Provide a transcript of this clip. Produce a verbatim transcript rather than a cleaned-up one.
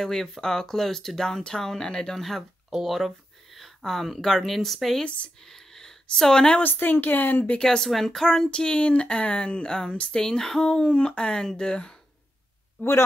I live uh, close to downtown and I don't have a lot of um, gardening space. So, and I was thinking, because we're in quarantine and um, staying home and uh, we don't